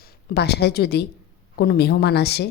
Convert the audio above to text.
বাসায় যদি কোনো মেহমান আসে।